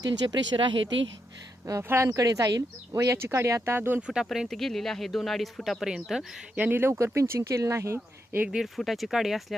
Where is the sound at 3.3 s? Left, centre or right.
Right.